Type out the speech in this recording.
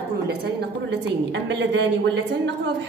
نقول اللتان، نقول اللتين. أما اللذان واللتان نقولها في.